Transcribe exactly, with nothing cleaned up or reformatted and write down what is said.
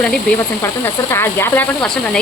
చూడండి, బీభత్సం పడుతుంది. అసలు ఆ గ్యాప్ లేకుండా వర్షం.